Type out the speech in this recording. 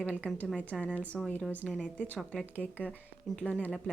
Welcome to my channel. So ఈరోజు నేనైతే chocolate cake ఇంట్లోనే ఎలా